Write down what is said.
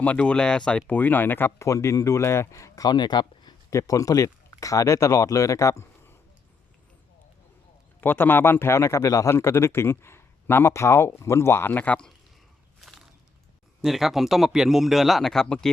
มาดูแลใส่ปุ๋ยหน่อยนะครับพรวนดินดูแลเขาเนี่ยครับเก็บผลผลิตขายได้ตลอดเลยนะครับ เพราะถ้ามาบ้านแพ้วนะครับหลายๆท่านก็จะนึกถึง น้ำมะพร้าวหวานๆนะครับ นี่นะครับผมต้องมาเปลี่ยนมุมเดินละนะครับเมื่อกี้